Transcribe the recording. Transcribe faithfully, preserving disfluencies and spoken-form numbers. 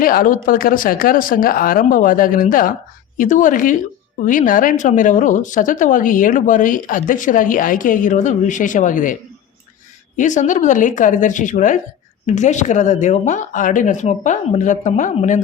ಹಾಲು ಉತ್ಪಾದಕರ ಸಹಕಾರ ಸಂಘ ಆರಂಭವಾದಾಗಿನಿಂದ ಇದುವರೆಗೆ ವಿ ನಾರಾಯಣಸ್ವಾಮಿರವರು ಸತತವಾಗಿ ಏಳು ಬಾರಿ ಅಧ್ಯಕ್ಷರಾಗಿ ಆಯ್ಕೆಯಾಗಿರುವುದು ವಿಶೇಷವಾಗಿದೆ. ಈ ಸಂದರ್ಭದಲ್ಲಿ ಕಾರ್ಯದರ್ಶಿ ಶಿವರಾಜ್, ನಿರ್ದೇಶಕರಾದ ದೇವಮ್ಮ, ಆರ್ ಡಿ ನರಸಿಂಹಪ್ಪ, ಮುನಿರತ್ನಮ್ಮ, ಮುನೇಂದ್ರ.